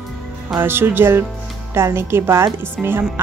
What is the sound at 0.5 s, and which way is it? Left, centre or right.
Speech, right.